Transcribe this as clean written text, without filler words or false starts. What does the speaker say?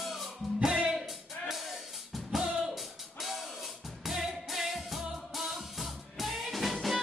Hey, ho, hey, hey, ho, ho, ho. Merry Christmas.